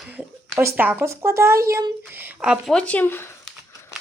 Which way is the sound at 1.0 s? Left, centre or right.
Right.